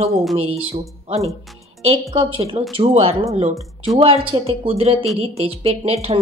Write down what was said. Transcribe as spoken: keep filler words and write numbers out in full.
રવો ઉમેરીશું અને એક કપ જેટલો જુવારનો લોટ. જુવાર છે તે કુદરતી રીતે જ પેટને ઠંડુ.